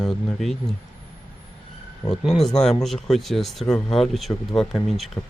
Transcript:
Однорідні. От, ну не знаю, може, хоч з трьох галючок два камінчика.